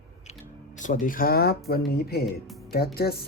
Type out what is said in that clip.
สวัสดีครับ วันนี้เพจ Gadget